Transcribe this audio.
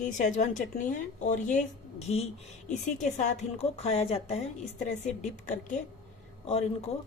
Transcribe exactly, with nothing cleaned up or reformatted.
Schezwan चटनी है और ये घी, इसी के साथ इनको खाया जाता है। इस तरह से डिप करके और इनको।